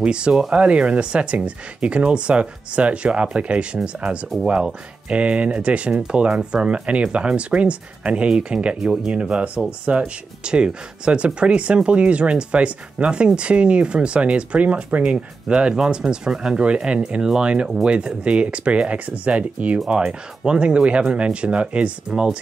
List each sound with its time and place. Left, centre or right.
0.0 s speech: centre